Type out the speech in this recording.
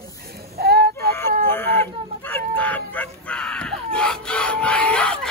E te taonga o te mate.